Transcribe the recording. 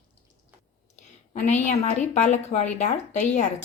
અને અહીંયા મારી પાલકવાળી દાળ તૈયાર.